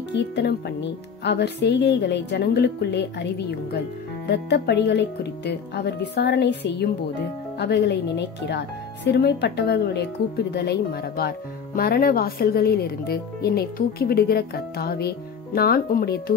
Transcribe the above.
கீர்த்தனம் பண்ணி அவர் செய்கைகளை ஜனங்களுக்குள்ளே அறிவியுங்கள். இரத்த பழிகளை குறித்து அவர் விசாரணை செய்யும் போது அவைகளை நினைக்கிறார். சிறுமைப்பட்டவர்களுடைய கூப்பிடுதலை மறவார். மரண வாசல்களிலிருந்து என்னை தூக்கிவிடுகிற கர்த்தாவே, நான் உம்முடைய